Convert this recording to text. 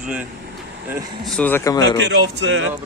Są za kamerą. Na kierowcę.